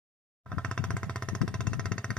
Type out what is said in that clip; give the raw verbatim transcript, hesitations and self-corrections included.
(no speech)